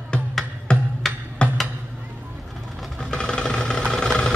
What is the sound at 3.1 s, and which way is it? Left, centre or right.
Vehicle, centre.